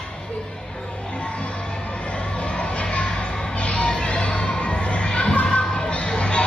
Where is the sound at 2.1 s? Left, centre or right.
Left.